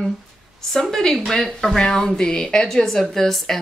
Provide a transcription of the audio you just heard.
Somebody went around the edges of this and